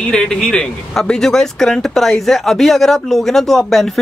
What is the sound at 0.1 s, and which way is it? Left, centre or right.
Speech, centre.